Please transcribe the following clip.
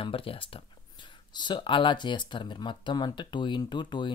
Number చేస్తాం. So అలా చేస్తారు మీరు మొత్తం అంటే 2 into 2.